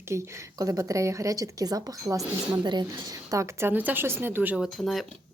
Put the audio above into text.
Такий, коли батарея гаряча, такий запах класний з мандарин. Так, ця, ну ця щось не дуже. От вона.